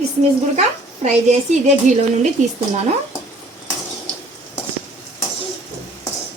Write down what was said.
కిస్మిస్ కూడా ఫ్రై చేసి ఇదే ఘీలో నుండి తీస్తున్నాను.